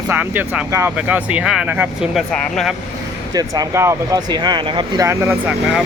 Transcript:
3 739 8945 นะครับ083 นะครับ 739 8945 นะครับ ที่ร้านนรันศักดิ์นะครับ